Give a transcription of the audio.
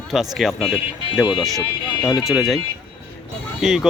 আজকে আপনাদের দেব দর্শক। তাহলে চলে যাই। কি।